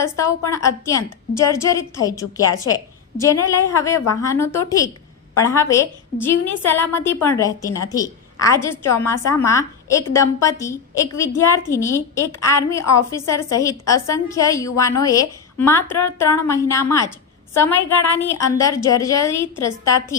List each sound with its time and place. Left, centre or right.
0.0 s a woman's voice: centre